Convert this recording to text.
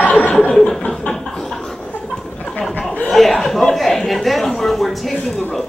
Yeah, okay, and then we're taking the rope.